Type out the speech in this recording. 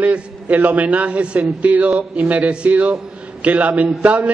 El homenaje sentido y merecido que lamentablemente.